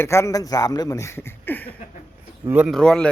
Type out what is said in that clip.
คันทั้งสามเลยมื้อนี้ ล้วนๆ เลย